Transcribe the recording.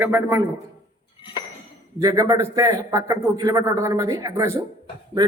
జగ్గంపేట మండలం జగ్గంపేట వస్తే పక్కన 2 కిలోమీటర్ ఉంటుందండి మాది అడ్రస్.